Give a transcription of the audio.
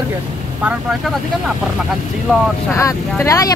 Guys, para mereka tadi kan lapar makan cilok di sana. Ternyata ya.